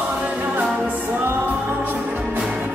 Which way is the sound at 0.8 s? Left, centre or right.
Right.